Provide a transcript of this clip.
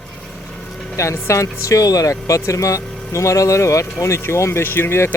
Yani sant şey olarak batırma numaraları var. 12, 15, 20'ye kadar.